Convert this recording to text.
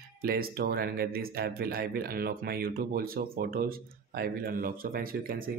Play Store, and guys, this app will I will unlock my YouTube also, photos I will unlock. So friends, you can see.